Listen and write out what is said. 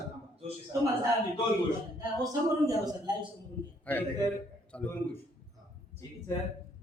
जोशी साहेब. तुम्हाला 10 मिनिट. दोन गोष्टी. हो, समोरून घ्या हो सर, लाईव्ह समोरून घ्या. एक तर दोन गोष्टी. एक तर.